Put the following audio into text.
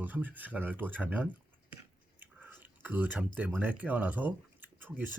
30시간을 또 자면 그 잠 때문에 깨어나서 초기.